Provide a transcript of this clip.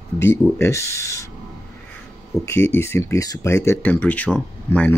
DOS, okay, is simply superheated temperature minus